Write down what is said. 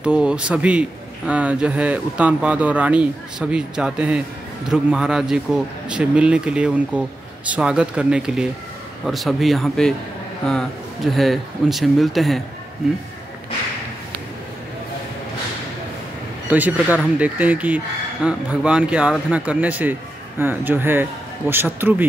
तो सभी जो है उत्तानपाद और रानी सभी जाते हैं ध्रुव महाराज जी को से मिलने के लिए, उनको स्वागत करने के लिए, और सभी यहाँ पे जो है उनसे मिलते हैं। तो इसी प्रकार हम देखते हैं कि भगवान की आराधना करने से जो है वो शत्रु भी।